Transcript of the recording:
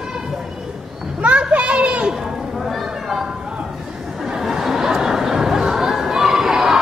Come on, Katie!